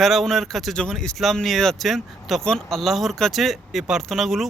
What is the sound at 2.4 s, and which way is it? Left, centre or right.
Speech, centre.